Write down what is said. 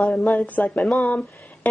Mugs like my mom.